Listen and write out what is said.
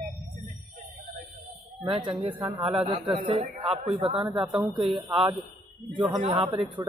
मैं चंगेज़ खान आला हज़रत ट्रस्ट से आपको ये बताना चाहता हूँ कि आज जो हम यहाँ पर एक छोटा